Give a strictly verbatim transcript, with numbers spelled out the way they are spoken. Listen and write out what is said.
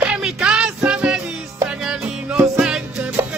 En mi casa me dicen el inocente, porque